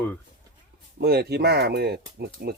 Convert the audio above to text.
มื้อที่มามื้อ